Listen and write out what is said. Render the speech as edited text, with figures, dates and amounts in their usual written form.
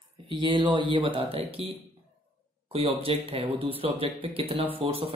ये लॉ ये बताता है कि कोई ऑब्जेक्ट है वो दूसरे ऑब्जेक्ट पे कितना फोर्स ऑफ